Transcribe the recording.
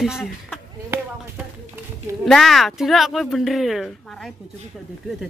Nah, delok kowe bener. Marahi bojoku gak duwe dhuwit.